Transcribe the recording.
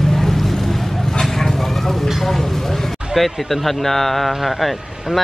Ok, thì tình hình hôm nay.